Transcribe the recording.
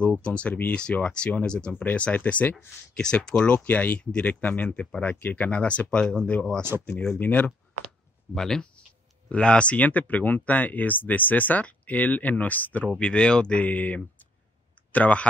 Producto, un servicio, acciones de tu empresa, etc., que se coloque ahí directamente para que Canadá sepa de dónde has obtenido el dinero, ¿vale? La siguiente pregunta es de César. Él en nuestro video de trabajar